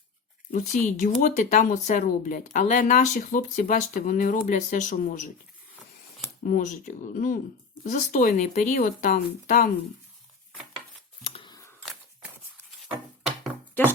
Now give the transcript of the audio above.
Оці ідіоти там оце роблять. Але наші хлопці, бачите, вони роблять все, що можуть. Можуть. Ну, застойний період там.